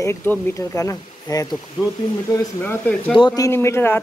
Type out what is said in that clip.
1-2 metre का ना है तो 2-3 मीटर इसमें आता है, 2-3 मीटर।